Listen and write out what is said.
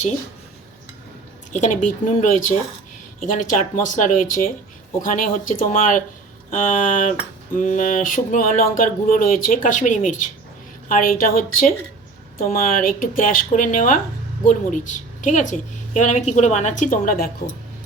এখানে বিট নুন রয়েছে, এখানে চাট মশলা রয়েছে, ওখানে হচ্ছে তোমার শুকনো লঙ্কার গুঁড়ো রয়েছে, কাশ্মীরি মির্চ, আর এইটা হচ্ছে তোমার একটু ক্র্যাশ করে নেওয়া গোলমরিচ। ঠিক আছে, এবার আমি কী করে বানাচ্ছি তোমরা দেখো।